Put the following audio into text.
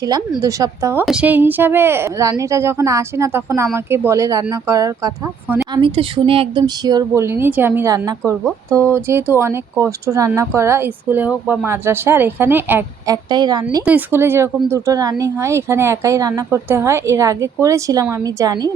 ছিলাম 2 সপ্তাহ। তো সেই হিসাবে রান্নিটা যখন আসে না তখন আমাকে বলে রান্না করার কথা ফোনে। আমি তো শুনে একদম শিওর বলিনি যে আমি রান্না করব। তো যেহেতু অনেক কষ্ট রান্না করা, স্কুলে হোক বা মাদ্রাসা, আর এখানে একটাই রান্নি, তো স্কুলে যেরকম দুটো রান্নি হয় এখানে একাই রান্না করতে হয়। এর আগে করেছিলাম আমি জানি।